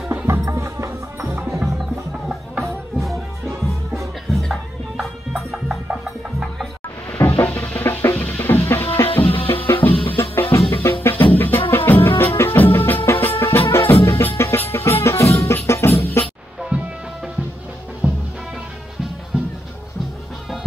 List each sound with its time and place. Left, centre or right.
0.3 s music: right
2.6 s music: centre
4.3 s music: centre
7.2 s music: left
7.5 s music: left
14.6 s music: left
15.0 s music: left
16.7 s music: centre
18.0 s music: right